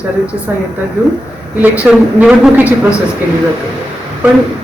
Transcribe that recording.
कर्मचाऱ्यांची सहाय्यता घेऊन इलेक्शन निवडणुकीची प्रोसेस केली जाते. पण